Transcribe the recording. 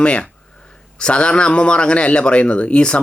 അമ്മയാ. സാധാരണ അമ്മമാർ അങ്ങനെയല്ല പറയുന്നത്. ഈ.